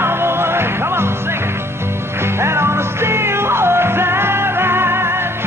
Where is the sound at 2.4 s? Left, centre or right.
Right.